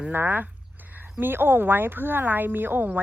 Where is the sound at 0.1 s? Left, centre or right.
Right.